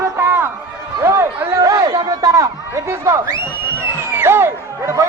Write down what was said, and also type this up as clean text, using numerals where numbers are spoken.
జాగ్రత్త. తీసుకో.